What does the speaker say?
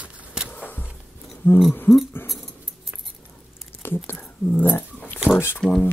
Get that first one.